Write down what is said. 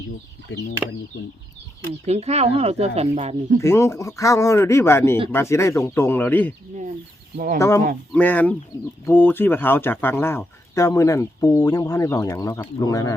อยู่เป็นหมู่เพิ่นอยู่พุ่น ถึงข้าวเฮาเราตัวสันบาทนี่ ถึงข้าวเฮาแล้วดิบาดนี้บาดสิได้ตรงๆแล้วดิ แม่น บ่อ้อม แต่ว่า ค้อม แมนปูชีพขาวจากฟังลาวแต่ว่ามื้อนั้นปูยังบ่ทันได้เว้าหยังเนาะครับลุงนานา